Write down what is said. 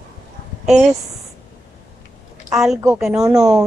Es algo que no